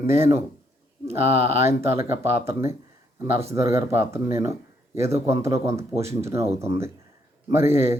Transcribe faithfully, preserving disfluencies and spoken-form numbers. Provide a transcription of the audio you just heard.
నేను ఆయన తాలూకా పాత్రని, నరసదొర గారి పాత్రని నేను ఏదో కొంతలో కొంత పోషించడం అవుతుంది. మరి.